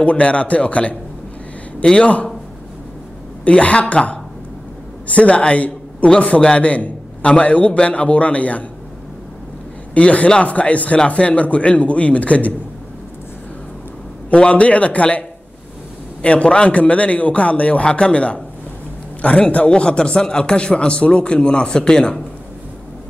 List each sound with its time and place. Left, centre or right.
0.0 s a man's voice: left
3.4 s a man's voice: left
9.9 s a man's voice: left
14.3 s a man's voice: left